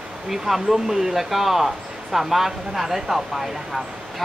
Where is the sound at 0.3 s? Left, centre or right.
Centre.